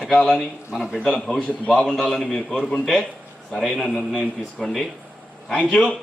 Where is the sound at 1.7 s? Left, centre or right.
Centre.